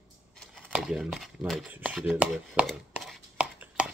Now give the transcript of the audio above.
Again, like she did with